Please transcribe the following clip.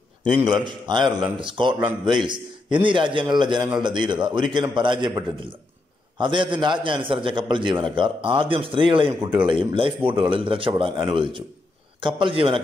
England, Ireland, Scotland, Wales എന്നീ രാജ്യങ്ങളിലെ ജനങ്ങളുടെ ധീരത ഒരിക്കലും പരാജയപ്പെട്ടിട്ടില്ല. അദ്ദേഹത്തിന്റെ ആജ്ഞ അനുസരിച്ച കപ്പൽ ജീവനക്കാർ ആദ്യം സ്ത്രീകളെയും കുട്ടികളെയും ലൈഫ് ബോട്ടുകളിൽ രക്ഷപ്പെടാൻ അനുവദിച്ചു. കപ്പൽ ജീവനക്കാർ.